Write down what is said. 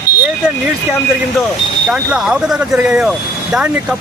ఏదైతే neat scam జరిగిందో దాంట్లో అవకతవకలు జరిగాయో దాన్ని.